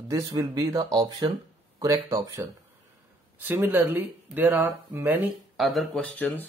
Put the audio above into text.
This will be the option, correct option. Similarly, there are many other questions.